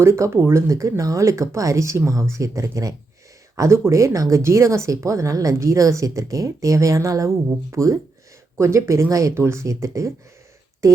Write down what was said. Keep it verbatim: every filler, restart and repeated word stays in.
ஒரு கப் உளுந்துக்கு நாலு கப்பு அரிசி மாவு சேர்த்துருக்கிறேன். அது கூட நாங்கள் ஜீரகம் சேர்ப்போம், அதனால் நான் ஜீரகம் சேர்த்துருக்கேன். தேவையான அளவு உப்பு, கொஞ்சம் பெருங்காயத்தூள் சேர்த்துட்டு.